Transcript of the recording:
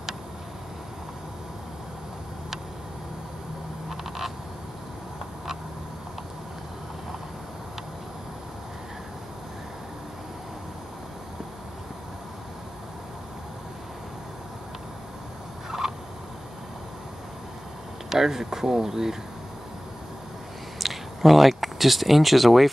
Spiders are cool, dude. We're like just inches away.